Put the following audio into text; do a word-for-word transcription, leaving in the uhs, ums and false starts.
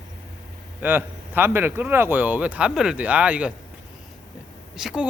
어, 담배를 끄라고요. 왜 담배를 대? 아, 이거 십구.